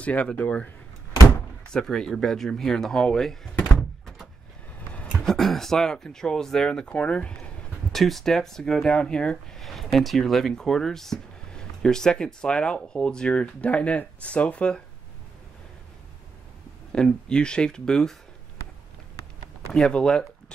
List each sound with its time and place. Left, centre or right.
0.0 s speech: centre
1.7 s speech: centre
4.9 s a sound: centre
5.2 s speech: centre
7.9 s speech: centre
16.9 s speech: centre
19.7 s speech: centre